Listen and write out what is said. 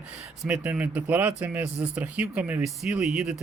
з митними деклараціями, з страхівками, ви сіли, їдете.